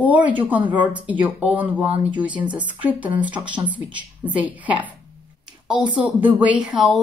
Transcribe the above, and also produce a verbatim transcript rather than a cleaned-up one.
Or you convert your own one using the script and instructions which they have. Also, the way how